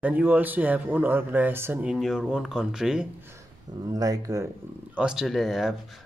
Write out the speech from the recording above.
And you also have own organization in your own country, like Australia have.